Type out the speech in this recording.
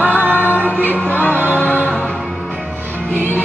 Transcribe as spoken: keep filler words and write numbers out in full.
Kita.